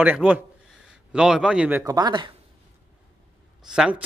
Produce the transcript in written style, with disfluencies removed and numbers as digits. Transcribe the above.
Đẹp luôn. Rồi bác nhìn về cặp bát này, sáng.